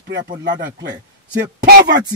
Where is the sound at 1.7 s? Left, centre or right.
Right.